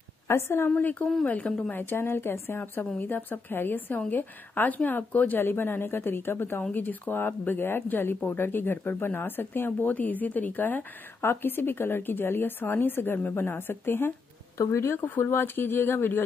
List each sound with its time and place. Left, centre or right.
0.3 s speech: left
0.7 s a woman's voice: left
15.0 s speech: left